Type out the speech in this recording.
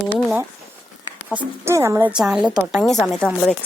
മീനിനെ ഫസ്റ്റ് നമ്മൾ ചാനൽ തുടങ്ങിയ സമയത്ത് നമ്മൾ വെച്ച.